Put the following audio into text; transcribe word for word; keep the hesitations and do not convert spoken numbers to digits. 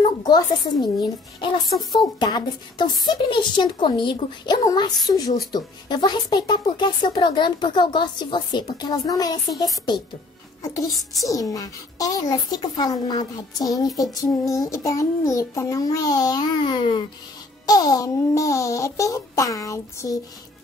Não gosto dessas meninas, elas são folgadas, estão sempre mexendo comigo, eu não acho justo. Eu vou respeitar porque é seu programa, porque eu gosto de você, porque elas não merecem respeito. Ô, Cristina, elas ficam falando mal da Jennifer, de mim e da Anitta, não é? É, né? É verdade.